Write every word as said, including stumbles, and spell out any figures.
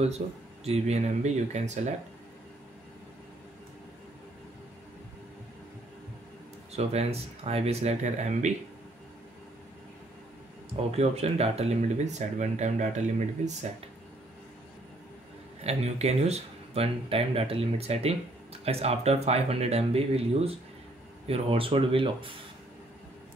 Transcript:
Also G B and M B you can select. So friends, I will select here M B. OK option, data limit will set, one time data limit will set, and you can use one time data limit setting. As after five hundred M B will use, your hotspot will off.